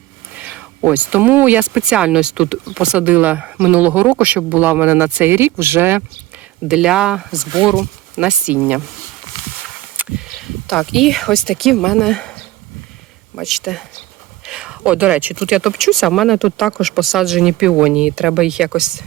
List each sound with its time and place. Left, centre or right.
0.9 s speech: right
1.8 s speech: centre
3.0 s speech: right
6.7 s speech: centre
8.1 s speech: centre
10.2 s speech: centre
13.4 s speech: centre
14.4 s a sound: centre
14.9 s speech: right
15.4 s speech: centre
15.7 s speech: centre